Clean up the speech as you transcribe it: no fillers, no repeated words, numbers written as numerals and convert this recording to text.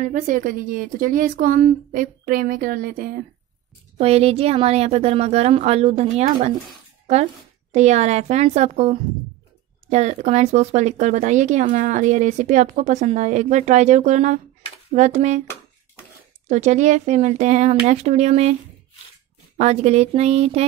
पर शेयर कर दीजिए। तो चलिए इसको हम एक ट्रे में कर लेते हैं। तो ये लीजिए, हमारे यहाँ पे गर्मा गर्म आलू धनिया बनकर तैयार है। फ्रेंड्स, आपको कमेंट्स बॉक्स पर लिखकर बताइए कि हमारी ये रेसिपी आपको पसंद आए। एक बार ट्राई जरूर करना व्रत में। तो चलिए फिर मिलते हैं हम नेक्स्ट वीडियो में। आज के लिए इतना ही। Thank.